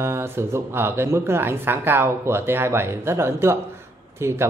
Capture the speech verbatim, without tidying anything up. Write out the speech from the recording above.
sử dụng ở cái mức ánh sáng cao của T hai bảy rất là ấn tượng. Thì cảm